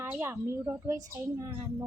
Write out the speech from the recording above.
อยากมีรถไว้ใช้งาน